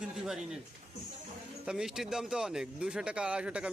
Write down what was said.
কিনতে পারিনি। তা মিষ্টির দাম তো অনেক, 200 টাকা 250 টাকা।